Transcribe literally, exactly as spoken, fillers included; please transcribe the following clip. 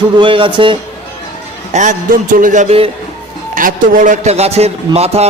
শুরু হয়ে গেছে, একদম চলে যাবে। এত বড় একটা গাছের মাথা।